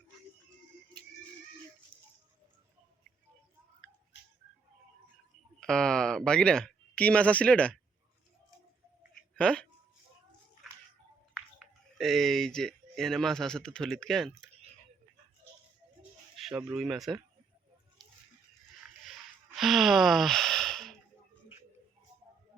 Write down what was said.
বাগিনা কি মাছ আছিল এটা? হ্যাঁ, এই যে এনে মাছ আছে তো থলিত কেন, সব রুই মাছ। হ্যাঁ।